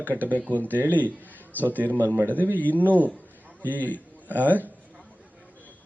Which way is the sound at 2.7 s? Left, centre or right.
Right.